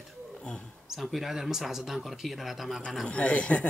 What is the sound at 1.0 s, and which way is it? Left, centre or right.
Speech, centre.